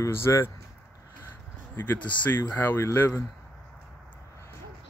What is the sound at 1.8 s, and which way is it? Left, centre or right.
Speech, left.